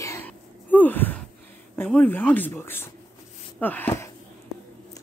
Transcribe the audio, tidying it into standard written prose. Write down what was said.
Whew. Man, what even are these books? Ugh.